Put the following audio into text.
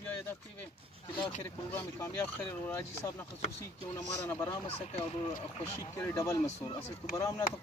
ادا کیوہ کہ دا کہ ارے پروگرام ءِ کامیاب کریر اور حاجی صاحب نا خصوصی کہ اونا مار ئنا برام اسکہ اور خوشیک کہ ارے ڈبل مسر۔ اسٹ تو برام نا تہ۔